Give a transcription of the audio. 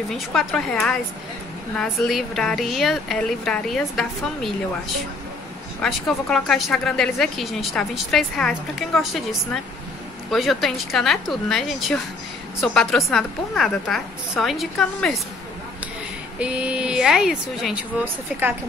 R$ 24 nas livrarias da família, eu acho. Eu acho que eu vou colocar o Instagram deles aqui, gente, tá? R$ 23 pra quem gosta disso, né? Hoje eu tô indicando é tudo, né, gente? Eu sou patrocinada por nada, tá? Só indicando mesmo. E é isso, gente. Vou ficar aqui.